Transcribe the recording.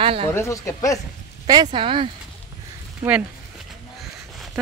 Por eso es que pesa. Pesa, va. Bueno.